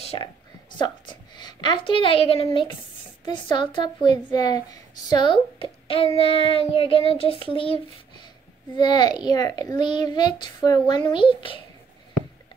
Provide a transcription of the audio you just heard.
Salt. After that, you're gonna mix the salt up with the soap, and then you're gonna just leave it for 1 week.